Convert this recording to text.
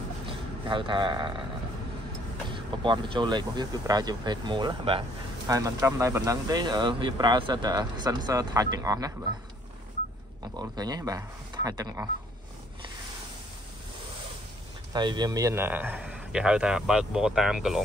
គេហៅថាប្រព័ន្ធបញ្ចូលលេខរបស់វាគឺប្រើជាប្រភេទមូលបាទហើយមិនត្រឹមតែប៉ុណ្ណឹងទេវាប្រើសុទ្ធតែ sensor touch ទាំងអស់ណាបាទបងប្អូនឃើញទេបាទ touch ទាំងអស់ហើយវាមានគេហៅថាបើកបរតាមកន្លង។